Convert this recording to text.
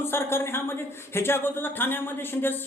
सरकारने हा म्हणजे ह्याच्या अगोदर ठाण्यामध्ये शिंदे.